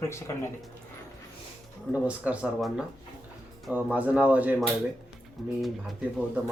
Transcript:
प्रेक्षकांना दे. नमस्कार सर्वांना. माझं नाव अजय माळवे. मी भारतीय बौद्ध.